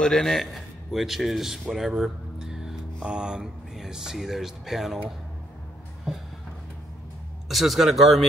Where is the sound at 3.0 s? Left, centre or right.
Centre.